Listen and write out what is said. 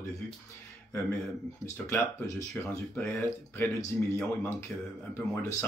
De vues. Mais Mr. Clapp, je suis rendu près de 10 millions. Il manque un peu moins de 100.